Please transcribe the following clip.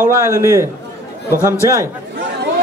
Mawlai lane ba kham jngai.